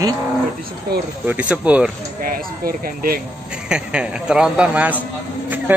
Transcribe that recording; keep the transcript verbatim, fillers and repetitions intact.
Hmm? Bodi sepur. Bodi sepur. Kayak sepur gandeng. Tronton, Mas.